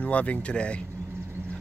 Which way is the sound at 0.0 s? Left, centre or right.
Left.